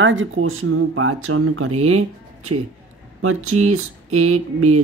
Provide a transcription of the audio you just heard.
જ કોષનું પાચન કરે છે. 25/1/2.